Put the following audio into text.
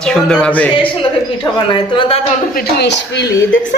সুন্দরভাবে। সে সুন্দর করে পিঠা বানায়। তোমার দাদা মতো পিঠা মিশপিলি দেখছো।